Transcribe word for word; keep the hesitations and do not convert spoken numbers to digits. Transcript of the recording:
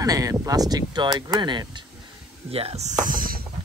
Grenade, plastic toy grenade. Yes.